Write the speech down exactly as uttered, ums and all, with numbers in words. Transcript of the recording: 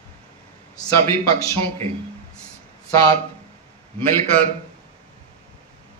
सभी पक्षों के साथ मिलकर।